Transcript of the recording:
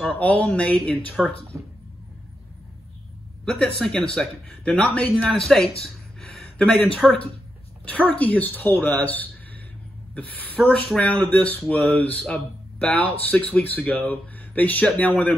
Are all made in Turkey. Let that sink in a second. They're not made in the United States. They're made in Turkey. Turkey has told us the first round of this was about 6 weeks ago. They shut down one of their